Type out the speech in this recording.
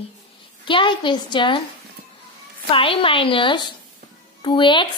क्या है question? 5 minus 2x।